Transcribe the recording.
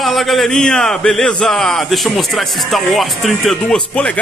Fala galerinha, beleza? Deixa eu mostrar esse Star Wars 32 polegadas.